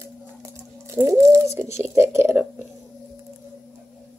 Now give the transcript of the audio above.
Ooh, he's gonna shake that cat up.